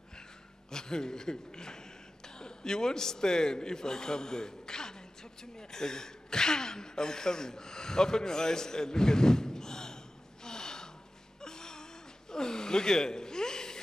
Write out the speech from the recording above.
You won't stand if I come there. Come and talk to me. Come. I'm coming. Open your eyes and look at me. Look here.